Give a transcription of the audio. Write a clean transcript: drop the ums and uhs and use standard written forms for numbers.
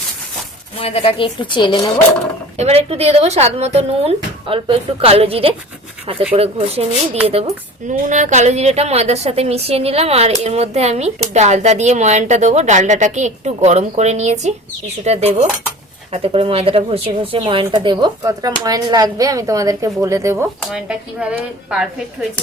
ময়দাটাকে একটু চেলে নেব। এবার একটু দিয়ে দেবো স্বাদ মতো নুন, অল্প একটু কালো জিরে হাতে করে ঘষে নিয়ে দিয়ে দেবো। নুন আর কালো জিরেটা ময়দার সাথে মিশিয়ে নিলাম। আর এর মধ্যে আমি একটু ডালডা দিয়ে ময়ানটা দেবো। ডালডাটাকে একটু গরম করে নিয়েছি, কিছুটা দেবো। হাতে করে ময়দাটা ঘষে ঘষে ময়ানটা দেবো। কতটা ময়ান লাগবে আমি তোমাদেরকে বলে দেবো। ময়ানটা কিভাবে পারফেক্ট হয়েছে।